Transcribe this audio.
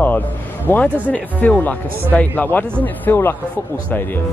Why doesn't it feel like a state? Like, why doesn't it feel like a football stadium?